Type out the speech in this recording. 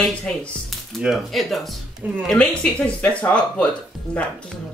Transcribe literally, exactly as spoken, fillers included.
Taste. Yeah. It does. Mm. It makes it taste better, but that doesn't have.